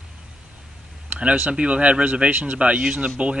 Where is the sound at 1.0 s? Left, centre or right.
Right.